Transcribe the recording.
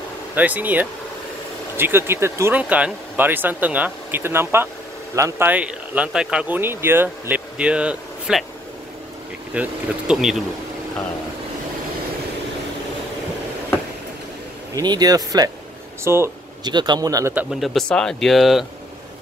Dari sini ya, jika kita turunkan barisan tengah, kita nampak lantai kargo ni dia flat. Okay, kita tutup ni dulu. Ha. Ini dia flat. So jika kamu nak letak benda besar, dia